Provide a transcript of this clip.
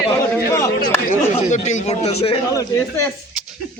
সুন্দর টিম পড়তেছে।